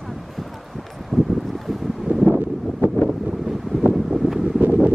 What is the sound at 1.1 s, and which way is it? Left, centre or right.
Boat, centre.